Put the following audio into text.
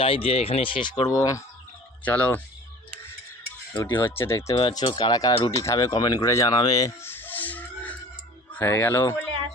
তাই দিয়ে এখানে শেষ করব। চলো, রুটি হচ্ছে দেখতে পাচ্ছ। কারা কারা রুটি খাবে কমেন্ট করে জানাবে। হয়ে গেল।